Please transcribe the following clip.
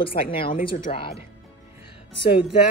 Looks like now, and these are dried. So that.